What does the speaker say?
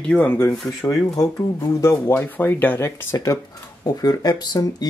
Video I'm going to show you how to do the Wi-Fi direct setup of your Epson